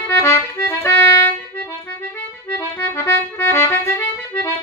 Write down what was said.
(no speech)